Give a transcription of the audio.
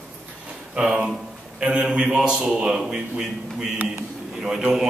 And then we've also, you know, I don't want